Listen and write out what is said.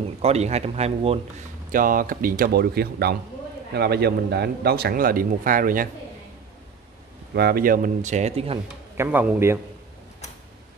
Có điện 220V cho cấp điện cho bộ điều khiển hoạt động. Nên là bây giờ mình đã đấu sẵn là điện một pha rồi nha. Và bây giờ mình sẽ tiến hành cắm vào nguồn điện.